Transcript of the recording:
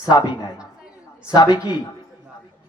চাবি নাই। চাবি কি?